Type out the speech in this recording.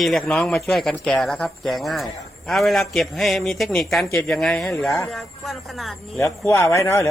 เรียกน้องมาช่วยกันแก่แล้วครับ แก่ง่ายเอาเวลาเก็บให้มีเทคนิคการเก็บยังไงให้เหลือ เหลือก้วนขนาดนี้ เหลือขั้วไว้เนาะเหลือ